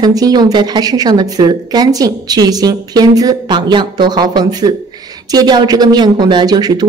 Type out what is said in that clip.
曾经用在他身上的词，干净、巨星、天资、榜样，都好讽刺。戒掉这个面孔的就是杜。